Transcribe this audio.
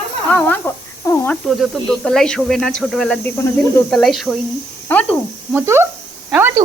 ও তোজো তো দোতলায় শোবে না, ছোটবেলার দিয়ে কোনোদিন দোতলায় শোয়নি। আমার তু মতু, আমার তু।